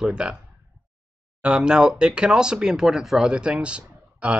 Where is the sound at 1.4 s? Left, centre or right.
Centre.